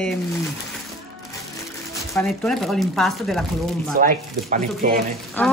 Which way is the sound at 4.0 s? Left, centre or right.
Right.